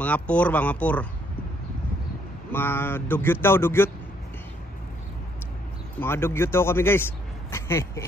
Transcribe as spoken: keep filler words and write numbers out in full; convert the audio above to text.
Mga poor ba, mga poor. Mga dugyot daw, dugyot. Mga dugyot daw kami, guys.